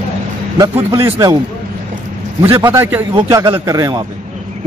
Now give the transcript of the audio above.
मैं खुद पुलिस में हूँ, मुझे पता है कि वो क्या गलत कर रहे हैं वहाँ पे।